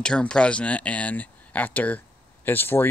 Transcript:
Term president, and after his 4